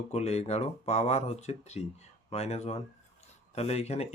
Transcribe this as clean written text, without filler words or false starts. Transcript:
করলে 11, পাওয়ার হচ্ছে 3 মাইনাস 1। তাহলে এখানে।